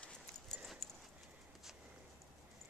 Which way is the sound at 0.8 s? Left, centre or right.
Centre.